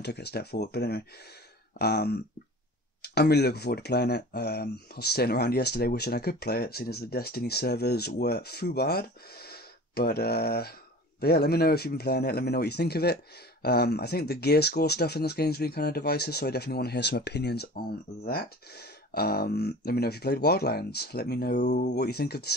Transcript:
Took it a step forward. But anyway, I'm really looking forward to playing it. I was sitting around yesterday wishing I could play it, seeing as the Destiny servers were foobard. But yeah, let me know if you've been playing it. Let me know what you think of it. I think the gear score stuff in this game's been kind of divisive, so I definitely want to hear some opinions on that. Let me know if you played Wildlands. Let me know what you think of the